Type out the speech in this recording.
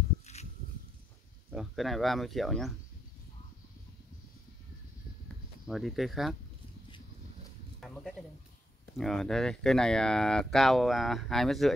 Rồi, cái này 30 triệu nhá. Rồi đi cây khác. Rồi, đây, cây này cao 2,5 mét.